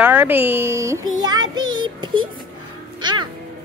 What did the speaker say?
BRB. BRB. Peace out.